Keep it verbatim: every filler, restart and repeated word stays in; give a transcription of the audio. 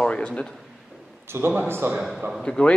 Story, isn't it? Cudowna historia, prawda? The great.